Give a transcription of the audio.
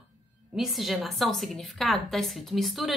Miscigenação, significado, está escrito mistura